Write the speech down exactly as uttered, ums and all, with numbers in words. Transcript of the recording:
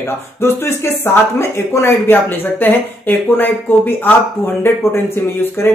दोस्तों इसके साथ में एकोनाइट भी आप ले सकते हैं। एकोनाइट को भी आप दो सौ पोटेंसी में यूज करें।